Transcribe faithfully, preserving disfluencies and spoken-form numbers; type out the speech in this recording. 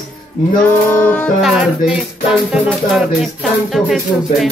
No tardes, tanto no tardes, tanto Jesús ven.